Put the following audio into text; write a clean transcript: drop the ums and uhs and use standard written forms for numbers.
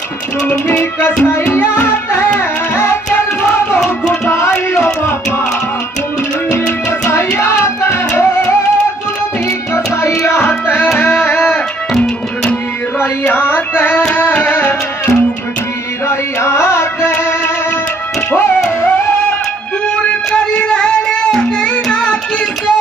जुल्मी कसाइयां तै, कर सो दुख उठाई ओ बाबा, जुल्मी कसाइयां तै, ओ जुल्मी कसाइयां तै, दुख की राहियां तै, दुख की राहियां तै, ओ दूर करी रहने दी ना किसे।